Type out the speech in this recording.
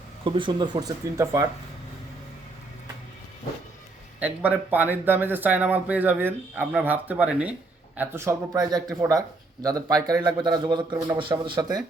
খুবই সুন্দর ফুটছে, তিনটা পার্ট। একবারে পানির দামে যে চায়না মাল পেয়ে যাবেন আপনারা ভাবতে পারেনি, এত স্বল্প প্রাইজে একটি প্রোডাক্ট। যাদের পাইকারি লাগবে তারা যোগাযোগ করবেন অবশ্যই আমাদের সাথে।